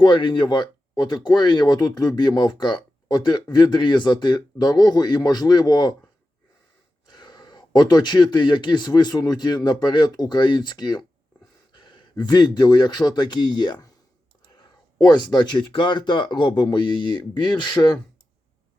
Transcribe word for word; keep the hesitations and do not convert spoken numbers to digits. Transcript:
Коренєва, от Коренєва, тут Любімовка, от відрізати дорогу і, можливо, оточити якісь висунуті наперед українські відділи, якщо такі є. Ось, значить, карта, робимо її більше.